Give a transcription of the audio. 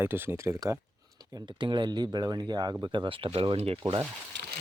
ಆಯಿತು ಸ್ನೇಹಿತರೆ. ಇದಕ್ಕೆ 8 ತಿಂಗಳಲ್ಲಿ ಬೆಳವಣಿಗೆ ಆಗಬೇಕಾದಷ್ಟು ಬೆಳವಣಿಗೆ ಕೂಡ.